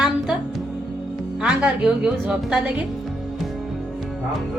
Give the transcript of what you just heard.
काम तर अंगावर घेऊ घेऊ झोपता लगे. काम.